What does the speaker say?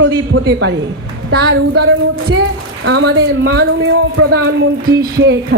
প্রদীপ হতে পারে। তার উদাহরণ হচ্ছে আমাদের মাননীয় প্রধানমন্ত্রী শেখ।